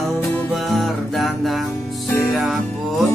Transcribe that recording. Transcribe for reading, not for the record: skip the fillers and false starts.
Berdandan siap.